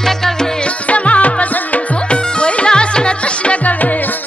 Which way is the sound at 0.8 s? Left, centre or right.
Left.